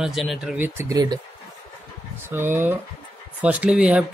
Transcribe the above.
Generator with grid. So firstly we have